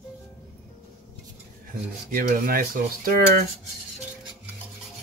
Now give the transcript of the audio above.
And just give it a nice little stir.